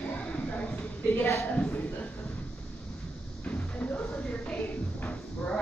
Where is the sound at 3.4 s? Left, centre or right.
Left.